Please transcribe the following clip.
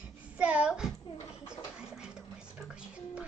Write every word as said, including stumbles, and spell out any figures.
So, okay, so guys, I have to whisper because she's.